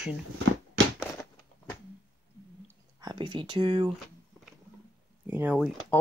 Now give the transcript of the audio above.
Happy Feet 2. You know, we